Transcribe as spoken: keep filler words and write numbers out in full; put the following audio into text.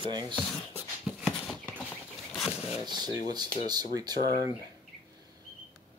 Things. Let's see, what's this? Return.